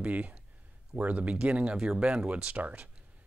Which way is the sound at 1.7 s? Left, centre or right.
Right.